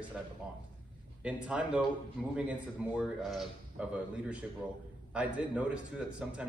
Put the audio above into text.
That I belonged. In time though, moving into the more of a leadership role, I did notice too that sometimes